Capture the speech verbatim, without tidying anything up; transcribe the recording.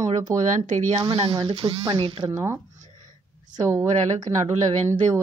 விழ போகுதான்னு தெரியாமல் நாங்கள் வந்து குக் பண்ணிகிட்ருந்தோம். ஸோ ஓரளவுக்கு நடுவில் வெந்து.